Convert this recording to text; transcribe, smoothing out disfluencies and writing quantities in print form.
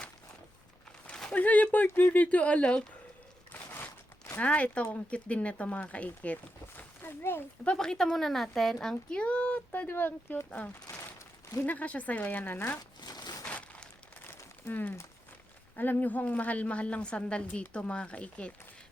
Asan yung partner nito, anak? Ah, ito. Ang cute din nito, mga kaikit. Ipapakita muna natin. Ang cute. Ah, di ba? Ang cute. Ah. Di na kasya sa'yo yan, anak. Alam niyo ho, ang mahal-mahal ng sandal dito, mga kaikit.